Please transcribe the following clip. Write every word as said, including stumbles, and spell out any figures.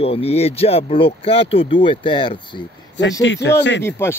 È già bloccato due terzi. La sezione Sentite, senti. di